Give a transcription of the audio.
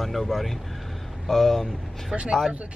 Nobody. First name starts with